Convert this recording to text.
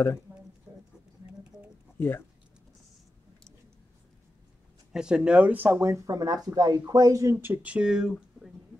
Yeah. And so notice I went from an absolute value equation to two